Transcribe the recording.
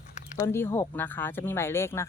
ต้นที่ 6 นะคะ จะมีหมายเลขนะ